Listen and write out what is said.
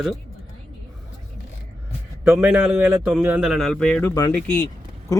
94,947 బండికి.